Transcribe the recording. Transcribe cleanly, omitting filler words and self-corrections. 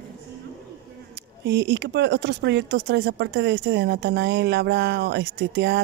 ¿Y qué otros proyectos traes aparte de este de Natanael? ¿Habrá teatro?